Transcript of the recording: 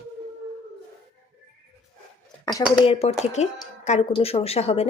আশা করি এরপর থেকে কারো কোনো সমস্যা হবে না।